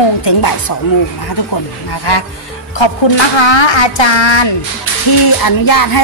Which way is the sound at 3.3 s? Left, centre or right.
Left.